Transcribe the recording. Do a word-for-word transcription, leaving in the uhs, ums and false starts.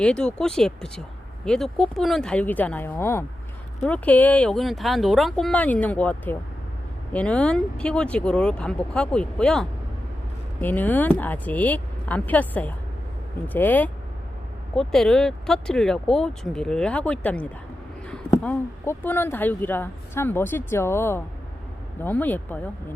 얘도 꽃이 예쁘죠. 얘도 꽃 부는 다육이잖아요. 이렇게 여기는 다 노란 꽃만 있는 것 같아요. 얘는 피고지고를 반복하고 있고요. 얘는 아직 안 폈어요. 이제 꽃대를 터트리려고 준비를 하고 있답니다. 어, 꽃 부는 다육이라 참 멋있죠. 너무 예뻐요. 얘는.